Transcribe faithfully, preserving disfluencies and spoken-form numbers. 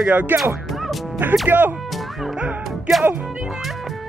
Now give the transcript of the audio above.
We go, go, go, go.